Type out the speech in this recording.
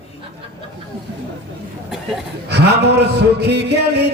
হামর সুখী গেলি।